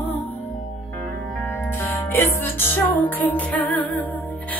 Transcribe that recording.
It's the choking kind.